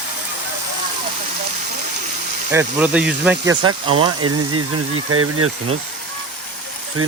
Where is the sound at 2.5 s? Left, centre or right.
Centre.